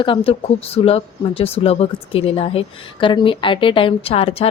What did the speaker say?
काम तर खूप सुलभ म्हणजे सुलभच केलेलं आहे, कारण मी at a time चार चार.